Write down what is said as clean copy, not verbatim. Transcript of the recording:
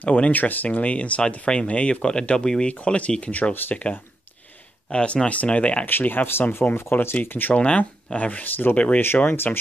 Oh, and interestingly, inside the frame here, you've got a WE quality control sticker. It's nice to know they actually have some form of quality control now. It's a little bit reassuring, because I'm